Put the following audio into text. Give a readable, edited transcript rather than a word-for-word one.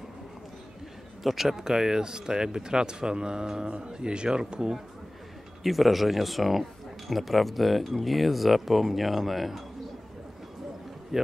Doczepka jest ta jakby tratwa na jeziorku i wrażenia są naprawdę niezapomniane. Ja